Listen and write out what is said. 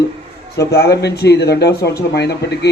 So ప్రారంభించి ఇది రెండవ సంవత్సరం అయినప్పటికీ.